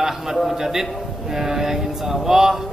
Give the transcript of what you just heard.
Ahmad Mujadid yang insya Allah.